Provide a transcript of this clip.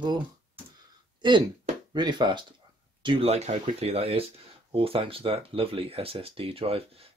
In really fast. Do like how quickly that is, all thanks to that lovely SSD drive.